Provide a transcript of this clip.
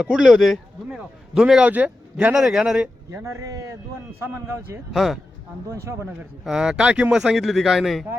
कुठले होते? धुमेगाव. धुमेगावचे. घेणारे घेणारे? घेणारे दोन सामानगावचे आणि दोन शोभानगरचे. काय किंमत सांगितली होती, काय नाही? काय?